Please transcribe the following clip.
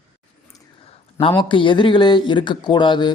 நமக்கு எதிரிகளே இருக்கக்கூடாது.